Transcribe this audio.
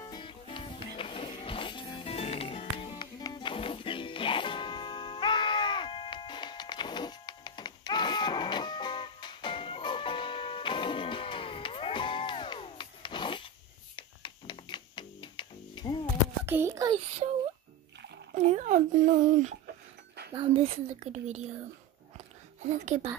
Okay guys, so you have known now this is a good video. And let's get back.